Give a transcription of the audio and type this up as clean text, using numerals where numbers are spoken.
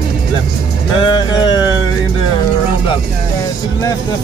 Left. In the rondel. To the left.